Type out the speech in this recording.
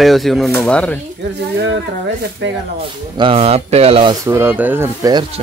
Feo si uno no barre. Pero si llueve otra vez se pega la basura. Ah, pega la basura otra vez en percha.